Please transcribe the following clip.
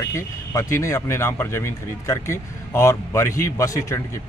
के पति ने अपने नाम पर जमीन खरीद करके और बरही बस स्टैंड के।